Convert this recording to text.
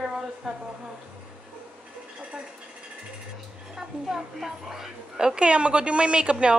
All this pepper, huh? Okay. Okay, I'm going to go do my makeup now.